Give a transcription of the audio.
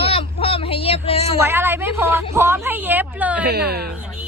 พร้อมให้เย็บเลย สวยอะไรไม่พอ พร้อมให้เย็บเลยนะ